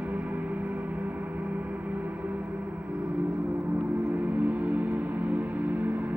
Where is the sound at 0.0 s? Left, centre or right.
Centre.